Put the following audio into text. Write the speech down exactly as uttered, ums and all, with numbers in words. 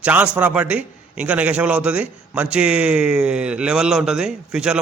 Chance property, ఇంకా negotiable అవుతుంది. మంచి లెవెల్లో ఉంటుంది ఫ్యూచర్లో.